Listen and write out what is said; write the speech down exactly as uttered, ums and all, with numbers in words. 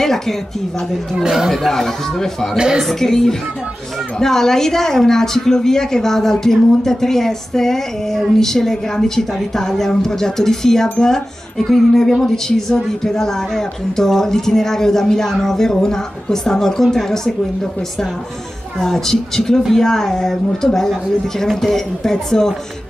È la creativa del duo. Pedala, cosa deve fare? Deve scrivere. No, la A I D A è una ciclovia che va dal Piemonte a Trieste e unisce le grandi città d'Italia, è un progetto di FIAB e quindi noi abbiamo deciso di pedalare appunto l'itinerario da Milano a Verona, quest'anno al contrario, seguendo questa uh, ciclovia. È molto bella, vedete chiaramente il pezzo.